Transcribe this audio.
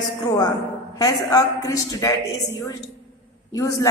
Croa has a crest that is used.